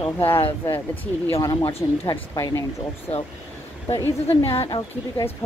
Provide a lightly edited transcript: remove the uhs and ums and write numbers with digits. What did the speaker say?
I'll have the TV on. I'm watching Touched by an Angel. So, but either than that, I'll keep you guys posted.